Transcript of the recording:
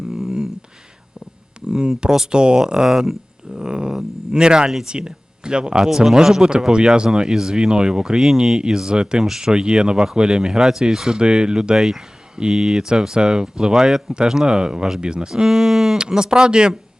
просто нереальні ціни. Для А це може бути пов'язано із війною в Україні, із тим, що є нова хвиля міграції сюди людей, і це все впливає теж на ваш бізнес? Насправді.